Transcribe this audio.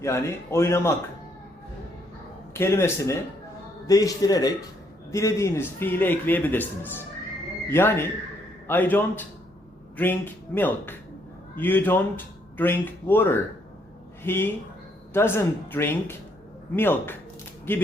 Yani oynamak kelimesini değiştirerek dilediğiniz fiili ekleyebilirsiniz. Yani I don't drink milk. You don't drink water. He doesn't drink milk. Gibi.